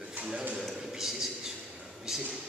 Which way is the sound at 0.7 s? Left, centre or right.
Centre.